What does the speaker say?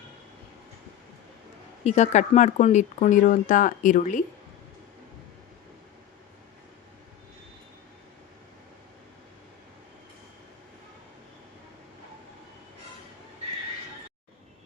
ಈಗ ಕಟ್ ಮಾಡ್ಕೊಂಡು ಇಟ್ಕೊಂಡಿರುವಂಥ ಈರುಳ್ಳಿ,